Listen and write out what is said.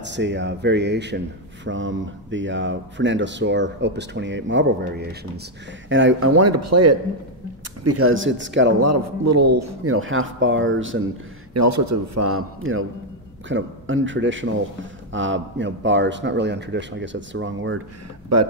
It's a variation from the Fernando Sor Opus 28 Marble Variations. And I wanted to play it because it's got a lot of little, you know, half bars and, you know, all sorts of, you know, kind of untraditional, you know, bars. Not really untraditional, I guess that's the wrong word. But